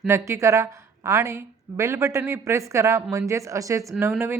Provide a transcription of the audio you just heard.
नक्की करा आणि बेल बटनही प्रेस करा, म्हणजेच असेच नवनवीन.